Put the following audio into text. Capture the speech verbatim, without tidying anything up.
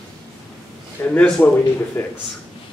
And this one we need to fix.